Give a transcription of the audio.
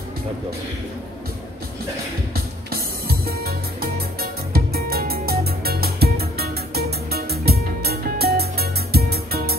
D'accord.